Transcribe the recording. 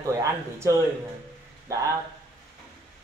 Tuổi ăn tuổi chơi mà đã.